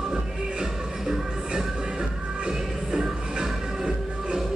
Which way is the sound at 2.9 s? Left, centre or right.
Centre.